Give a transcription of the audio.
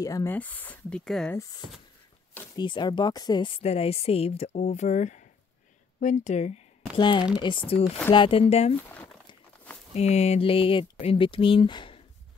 A mess because these are boxes that I saved over winter. Plan is to flatten them and lay it in between.